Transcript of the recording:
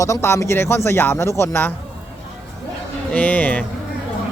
ต้องตามไปกินไอคอนสยามนะทุกคนนะ นี่